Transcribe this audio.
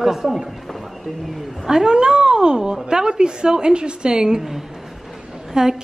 Where the song comes from, I don't know. That would be so interesting. Heck.